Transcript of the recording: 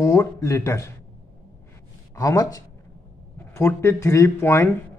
4 liter. How much? 43.